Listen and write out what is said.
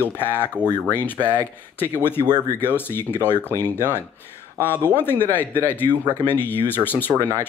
Pack or your range bag. Take it with you wherever you go so you can get all your cleaning done. The one thing that I do recommend you use are some sort of